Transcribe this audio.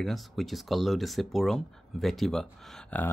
Which is called L'Eau de Pour Homme Vetiver.